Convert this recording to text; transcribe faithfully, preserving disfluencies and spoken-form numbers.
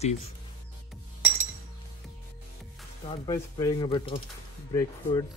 These. Start by spraying a bit of brake fluid.